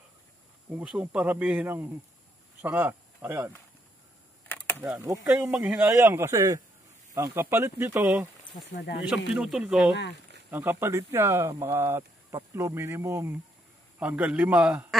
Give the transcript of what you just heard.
Kung gusto mong paramihin ang sanga, ayan. Ayan. Huwag kayong manghinayang kasi ang kapalit nito, Mas madami. Yung isang pinutol ko, Sanga. Ang kapalit niya, mga 3 minimum hanggang 5.